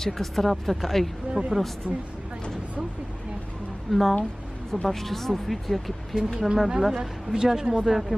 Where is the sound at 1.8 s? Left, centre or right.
Right.